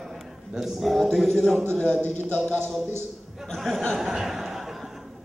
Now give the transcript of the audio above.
That's Do you belong to the digital casualties?